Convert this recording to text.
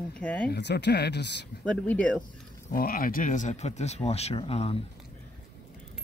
Okay. It's okay. Just what did we do? Well, I did is I put this washer on.